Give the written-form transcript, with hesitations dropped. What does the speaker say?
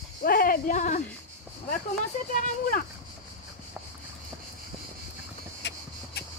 Ouais, bien. On va commencer par un moulin.